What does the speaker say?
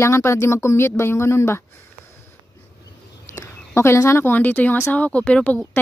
Kailangan pa din mag-commute ba, yung ganun ba? Okay lang sana kung andito yung asawa ko, pero pag